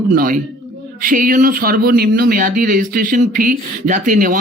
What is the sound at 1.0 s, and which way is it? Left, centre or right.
Speech, right.